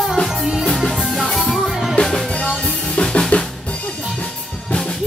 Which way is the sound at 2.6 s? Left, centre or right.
Left.